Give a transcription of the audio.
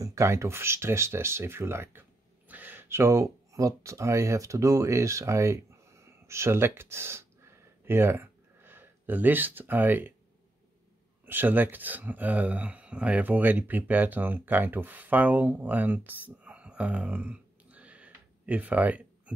kind of stress test, if you like. So what I have to do is I select here the list. I select, I have already prepared a kind of file, and if I